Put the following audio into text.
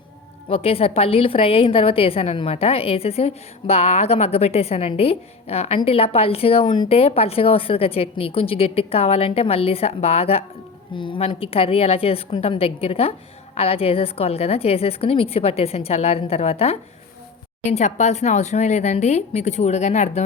ఒకేసారి పల్లీలు ఫ్రై అయిన తర్వాత వేసాను అనమాట. వేసేసి బాగా మగ్గబెట్టేసానండి. అంటే ఇలా పల్చగా ఉంటే పల్చగా వస్తుంది కదా చట్నీ, కొంచెం గట్టిగా కావాలంటే మళ్ళీ బాగా మనకి కర్రీ ఎలా చేసుకుంటాం దగ్గరగా అలా చేసేసుకోవాలి కదా. చేసేసుకుని మిక్సీ పట్టేసాను చల్లారిన తర్వాత. నేను చెప్పాల్సిన అవసరమే లేదండి, మీకు చూడగానే అర్థం.